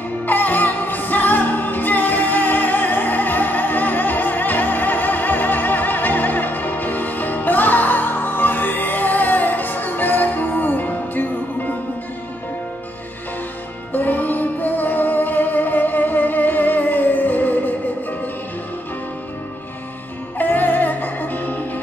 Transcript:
And someday, oh yes, that would do, baby. And